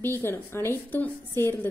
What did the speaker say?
B கணம் அனைத்தும் சேர்ந்தது.